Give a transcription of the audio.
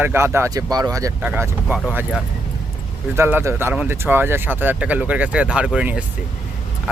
গাদা আছে, 12,000 টাকা আছে, 12,000, বুঝতে পারলা তো? তার মধ্যে 6,000 7,000 টাকা লোকের কাছ থেকে ধার করে নিয়ে এসেছি।